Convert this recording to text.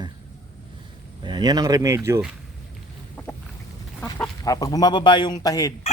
Ayan, yan ang remedyo. Pag bumababa yung tahid,